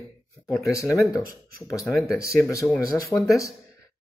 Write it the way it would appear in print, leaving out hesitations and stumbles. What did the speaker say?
Por tres elementos, supuestamente, siempre según esas fuentes,